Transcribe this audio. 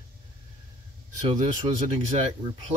So this was an exact